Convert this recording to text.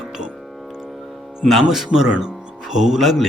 लागतो. नामस्मरण होऊ लागले.